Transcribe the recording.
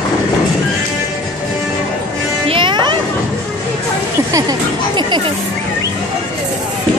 Yeah?